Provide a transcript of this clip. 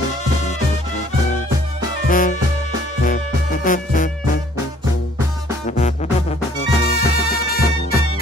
(no speech)